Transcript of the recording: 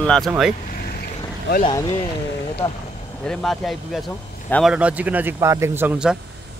लाग्छौँ है। अहिले हामी यता धेरै माथि आइपुगेका छौँ। यहाँबाट नजिक नजिक पहाड देख्न सक्नुहुन्छ।